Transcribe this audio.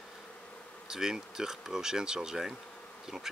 20% zal zijn ten opzichte.